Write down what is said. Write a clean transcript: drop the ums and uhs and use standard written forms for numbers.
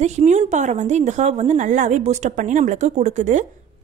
Immune பவரை வந்து இந்த ஹெர்ப் வந்து நல்லாவே பூஸ்டப் பண்ணி நம்மளுக்கு கொடுக்குது.